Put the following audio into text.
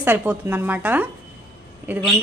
సరిపోతుందన్నమాట. ఇదిగోండి.